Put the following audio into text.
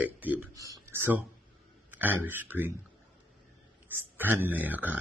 Effective. So, Irish Spring, stand in your corner.